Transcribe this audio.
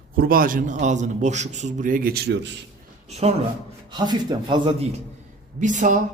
Kurbağacının ağzını boşluksuz buraya geçiriyoruz. Sonra hafiften, fazla değil. Bir sağ.